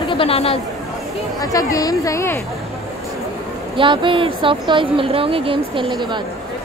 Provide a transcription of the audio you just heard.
के बनानाज। अच्छा गेम्स हैं ये, यहाँ पे सॉफ्ट टॉयज मिल रहे होंगे गेम्स खेलने के बाद।